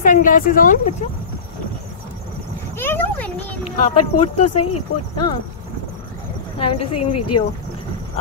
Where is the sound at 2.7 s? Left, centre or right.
Centre.